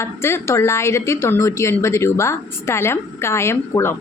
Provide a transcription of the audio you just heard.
10 999 രൂപ. സ്ഥലം കായംകുളം.